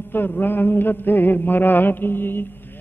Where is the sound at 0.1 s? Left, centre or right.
Left.